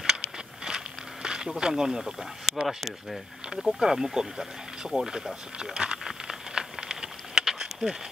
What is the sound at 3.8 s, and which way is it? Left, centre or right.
Speech, centre.